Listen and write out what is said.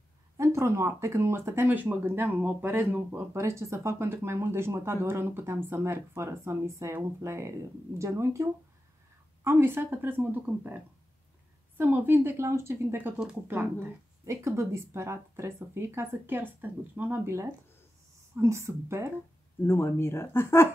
Într-o noapte, când mă stăteam eu și mă gândeam, mă operez, nu operez, ce să fac, pentru că mai mult de jumătate de oră nu puteam să merg fără să mi se umfle genunchiul, am visat că trebuie să mă duc în Peru. Să mă vindec la nu știu ce vindecător cu plante. E cât de disperat trebuie să fii ca să chiar să te duci. M-am luat bilet, am dus în Peru. Nu mă miră.